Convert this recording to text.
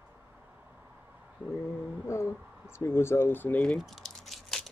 And, oh, it's me was hallucinating.